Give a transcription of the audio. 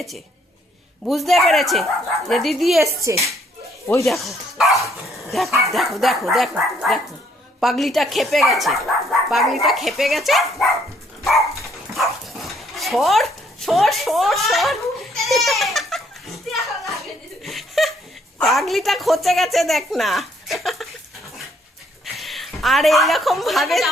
বুঝতে পেরেছে যে দিদি এসছে। ওই দেখো দেখো দেখো দেখো দেখো দেখো, পাগলিটা খেপে গেছে, পাগলিটা খেপে গেছে। সর সর সর সর, পাগলিটা খচে গেছে দেখ না। আর এইরকম ভাবে।